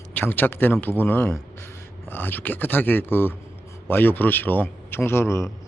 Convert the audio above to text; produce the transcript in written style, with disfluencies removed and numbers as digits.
장착되는 부분을 아주 깨끗하게 그 와이어 브러쉬로 청소를.